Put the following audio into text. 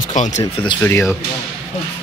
Content for this video.